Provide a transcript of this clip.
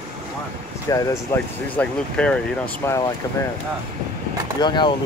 This guy doesn't like, he's like Luke Perry. He don't smile on command. You hung out with Luke.